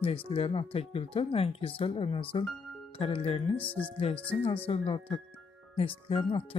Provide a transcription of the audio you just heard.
Neslihan Atagül'den en güzel, en özel karelerini sizler için hazırladık. Neslihan.